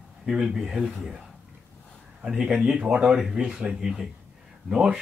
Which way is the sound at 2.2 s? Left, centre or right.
Centre.